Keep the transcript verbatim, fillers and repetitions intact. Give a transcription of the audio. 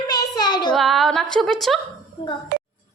వేశాడు. వావ్, నాకు చూపించు. ఇంగో.